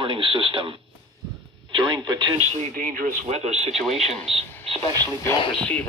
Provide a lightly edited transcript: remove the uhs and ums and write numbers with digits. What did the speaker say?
Warning system. During potentially dangerous weather situations, specially built receivers.